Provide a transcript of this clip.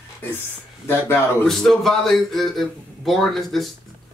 It's that battle. We're still violating, born this.